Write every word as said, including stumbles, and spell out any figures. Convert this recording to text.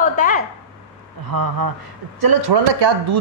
होता है। हाँ हाँ चलो छोड़ो ना, क्या दूध।